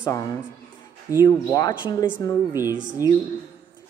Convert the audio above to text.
Songs, you watch English movies, you.